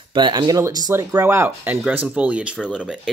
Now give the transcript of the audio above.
But I'm gonna just let it grow out and grow some foliage for a little bit.